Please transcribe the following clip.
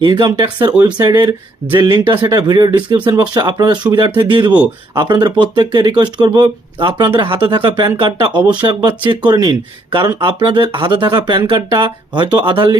Income ট্যাক্সের ওয়েবসাইটের যে লিঙ্কটা সেটা ভিডিও ডিসক্রিপশন বক্সে আপনাদের সুবিধার্থে দিয়ে দেবো। আপনাদের প্রত্যেককে রিকোয়েস্ট করব, আপনাদের হাতে থাকা প্যান কার্ডটা অবশ্যই একবার চেক করে নিন, কারণ আপনাদের হাতে থাকা প্যান কার্ডটা হয়তো আধার।